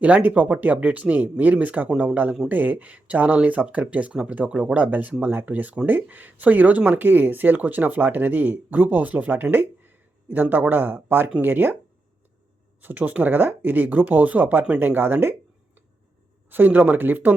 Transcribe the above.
ఇలాంటి ప్రాపర్టీ అప్డేట్స్ని మీరు మిస్ కాకుండా ఉండాలనుకుంటే ఛానల్ని సబ్స్క్రైబ్ చేసుకున్న ప్రతి ఒక్కరు కూడా బెల్ సింబల్ని యాక్టివ్ చేసుకోండి. సో ఈరోజు మనకి సేల్కి వచ్చిన ఫ్లాట్ అనేది గ్రూప్ హౌస్లో ఫ్లాట్ అండి. ఇదంతా కూడా parking area. So చూస్తున్నారు కదా, ఇది group house, apartment ఏం కాదండి. సో ఇందులో మనకి లిఫ్ట్.